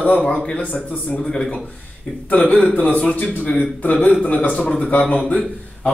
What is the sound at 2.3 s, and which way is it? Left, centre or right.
A man's voice, left.